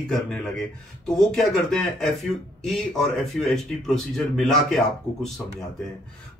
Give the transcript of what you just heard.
करने लगे। तो वो क्या करते हैं, FUE और FUHT procedure मिला के आपको कुछ समझाते हैं।